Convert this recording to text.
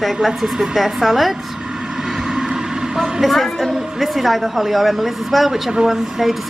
Lettuce with their salad. This is either Holly or Emily's as well, whichever one they decide.